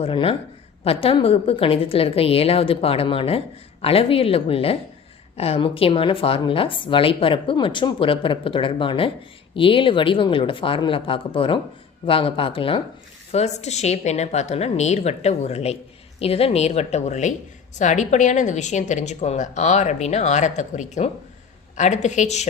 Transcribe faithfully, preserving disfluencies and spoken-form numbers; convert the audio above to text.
போகிறோன்னா பத்தாம் வகுப்பு கணிதத்தில் இருக்க ஏழாவது பாடமான அளவியலில் உள்ள அஹ், முக்கியமான ஃபார்முலாஸ், வலைப்பரப்பு மற்றும் புறப்பரப்பு தொடர்பான ஏழு வடிவங்களோட ஃபார்முலா பார்க்க போகிறோம். வாங்க பார்க்கலாம். ஃபர்ஸ்ட் ஷேப் என்ன பார்த்தோன்னா நேர்வட்ட உருளை. இதுதான் நேர்வட்ட உருளை. ஸோ அடிப்படையான இந்த விஷயம் தெரிஞ்சுக்கோங்க. ஆர் அப்படின்னா ஆரத்தை குறிக்கும். அடுத்து ஹெச்.